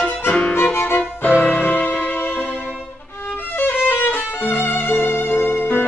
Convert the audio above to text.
(no speech)